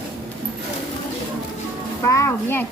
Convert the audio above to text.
ฟ้าวเมีย